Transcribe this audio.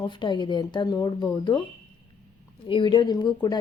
Soft ಆಗಿದೆ ಅಂತ ನೋಡ್ಬೋದು. ಈ ವಿಡಿಯೋ ನಿಮಗೂ ಕೂಡ.